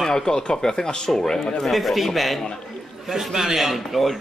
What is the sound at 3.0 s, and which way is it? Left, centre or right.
A man's voice, centre.